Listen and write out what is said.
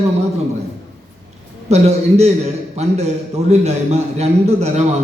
മാത്രം പറയാം. ഇപ്പം ഇന്ത്യയിൽ പണ്ട് തൊഴിലില്ലായ്മ രണ്ട് തരമാണ്.